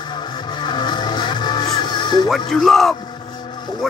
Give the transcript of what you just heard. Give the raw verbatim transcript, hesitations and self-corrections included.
For what you love, for what